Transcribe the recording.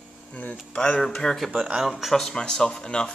And buy the repair kit, but I don't trust myself enough.